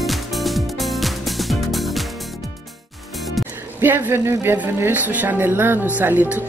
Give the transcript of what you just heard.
Bienvenue, bienvenue sou chanèl lan. Nou salye tout.